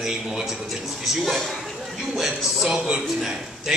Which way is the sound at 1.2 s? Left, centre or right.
Centre.